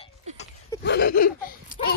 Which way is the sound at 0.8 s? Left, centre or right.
Left.